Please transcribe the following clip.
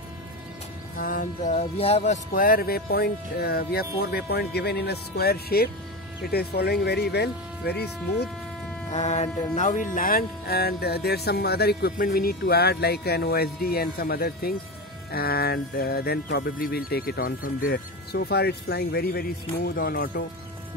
And we have a square waypoint. We have 4 waypoints given in a square shape. It is following very well, very smooth. And now we land, and there's some other equipment we need to add, like an OSD and some other things, and then probably we'll take it on from there. So far it's flying very, very smooth on auto.